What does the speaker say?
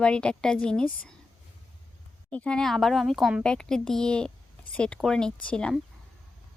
Favourite একটা জিনিস। এখানে আবারও আমি কম্প্যাক্ট দিয়ে সেট করে নিচ্ছিলাম।